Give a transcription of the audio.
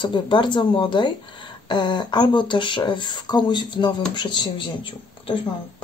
Osobie bardzo młodej, albo też komuś w nowym przedsięwzięciu. Ktoś ma